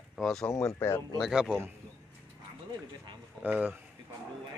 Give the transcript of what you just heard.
อ๋อ28,000นะครับผม ถามมาเลยหรือไปถาม เออ มีความรู้ไว้